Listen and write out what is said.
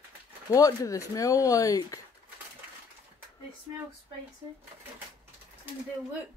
What do they smell like? They smell spicy and they look